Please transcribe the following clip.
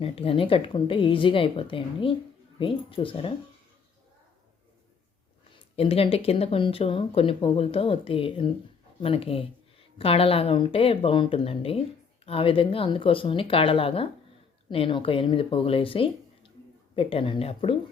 నట్టుగానే కట్టుకుంటే ఈజీగా అయిపోతాయండి ఇవి. చూసారా, ఎందుకంటే కింద కొంచెం కొన్ని పోగులతో ఒత్తి మనకి కాడలాగా ఉంటే బాగుంటుందండి. ఆ విధంగా అందుకోసమని కాడలాగా నేను ఒక 8 పోగులు వేసి పెట్టానండి. అప్పుడు.